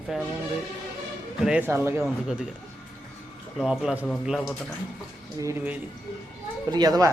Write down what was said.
Fan ఉంది ఇక్కడే, చల్లగా ఉంది కొద్దిగా. లోపల అసలు ఉండలేకపోతున్నా, వేడి వేడి. మరి ఎదవా.